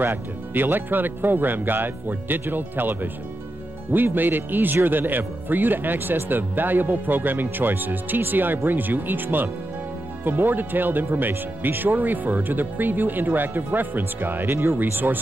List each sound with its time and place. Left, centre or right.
0.0 s speech: right